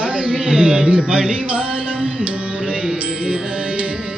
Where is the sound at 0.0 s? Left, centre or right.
Right.